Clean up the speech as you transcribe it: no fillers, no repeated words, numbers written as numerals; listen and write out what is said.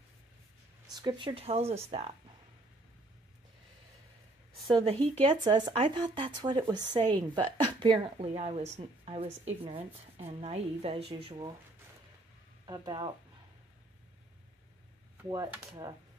Scripture tells us that. So that he gets us, I thought that's what it was saying, but apparently I was ignorant and naive as usual about what